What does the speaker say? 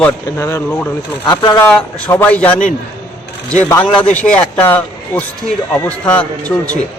আপনারা সবাই জানেন যে বাংলাদেশে একটা অস্থির অবস্থা চলছে।